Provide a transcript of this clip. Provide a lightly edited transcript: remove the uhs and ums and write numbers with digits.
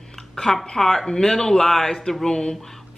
Compartmentalize the room.